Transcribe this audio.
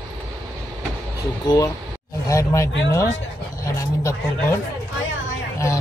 So Goa. I've had my dinner and I'm in the upper berth. And